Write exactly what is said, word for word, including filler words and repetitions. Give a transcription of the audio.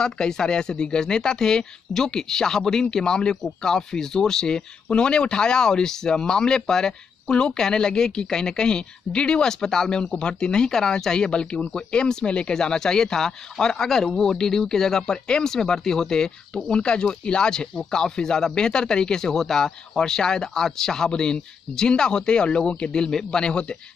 कई सारे ऐसे दिग्गज नेता थे जो कि शहाबुद्दीन के मामले को काफ़ी ज़ोर से उन्होंने उठाया और इस मामले पर लोग कहने लगे कि कहीं ना कहीं डीडीयू अस्पताल में उनको भर्ती नहीं कराना चाहिए, बल्कि उनको एम्स में लेकर जाना चाहिए था। और अगर वो डीडीयू के जगह पर एम्स में भर्ती होते तो उनका जो इलाज है वो काफ़ी ज़्यादा बेहतर तरीके से होता और शायद आज शहाबुद्दीन जिंदा होते और लोगों के दिल में बने होते।